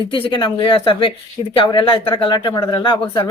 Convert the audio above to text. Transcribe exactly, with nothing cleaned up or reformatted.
ಇತ್ತೀಚೆಗೆ ನಮ್ಗೆ ಸರ್ವೆ ಇದಕ್ಕೆ ಅವರೆಲ್ಲ ಈ ತರ ಗಲಾಟೆ ಮಾಡಿದ್ರಲ್ಲ, ಅವಾಗ ಸರ್ವೆ.